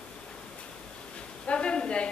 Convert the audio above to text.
Va ben, dai.